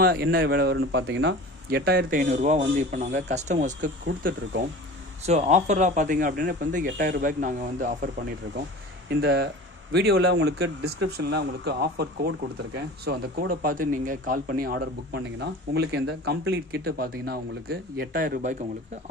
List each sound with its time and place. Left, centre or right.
0.0 s speech: right
4.0 s speech: right
5.2 s speech: right